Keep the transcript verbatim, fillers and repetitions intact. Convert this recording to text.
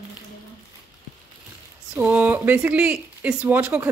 So basically इस watch को।